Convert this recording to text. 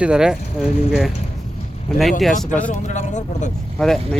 ಇದ್ದಾರೆ ನಿಮಗೆ 90 ಆಸುಪಾಸು. ಒಂದು ಡಬಲ್ ಕೊಡ್ತೇವೆ. ಅದೇ.